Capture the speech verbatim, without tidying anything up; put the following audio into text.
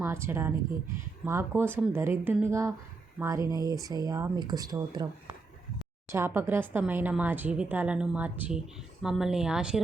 మార్చడానికి మా కోసం దరిద్రునిగా మారిన యేసయ్య, మీకు స్తోత్రం. శాపగ్రస్తమైన మా జీవితాలను మార్చి మమ్మల్ని ఆశీర్వ.